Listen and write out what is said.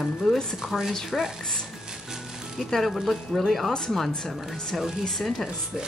Louis the Cornish Rex. He thought it would look really awesome on Summer, so he sent us this.